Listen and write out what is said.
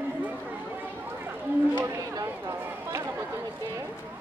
ゴリラさん。こっち向いて。